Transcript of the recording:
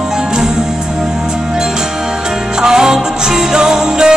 Oh, but you don't know.